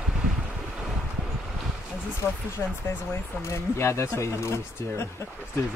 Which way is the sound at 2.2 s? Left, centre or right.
Left.